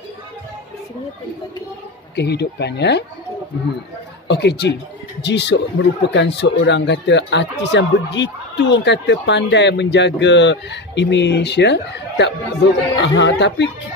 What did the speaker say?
Semua tentang kehidupan. Kehidupan ya. Okey, G. G merupakan seorang kata artis yang begitu orang kata pandai menjaga image ya. Tak tapi.